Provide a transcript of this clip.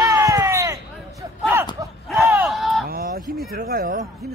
아, 힘이 들어가요. 힘이.